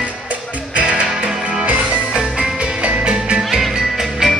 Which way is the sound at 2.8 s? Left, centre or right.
Right.